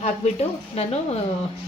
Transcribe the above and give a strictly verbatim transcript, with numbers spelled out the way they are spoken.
ಹಾಕಿಬಿಟ್ಟು ನಾನು.